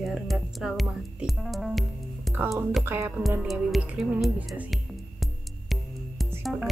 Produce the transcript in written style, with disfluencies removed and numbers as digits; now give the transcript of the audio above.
Biar nggak terlalu mati. Kalau untuk kayak penggantinya BB cream ini bisa sih, meskipun.